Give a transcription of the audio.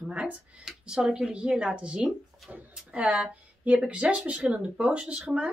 Gemaakt. Dat zal ik jullie hier laten zien. Hier heb ik 6 verschillende posters gemaakt.